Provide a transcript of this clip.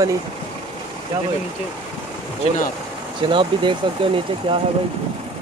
क्या भाई नीचे चिनाब, चिनाब भी देख सकते हो नीचे क्या है भाई।